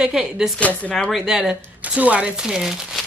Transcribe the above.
Cake, disgusting. I rate that a 2 out of 10.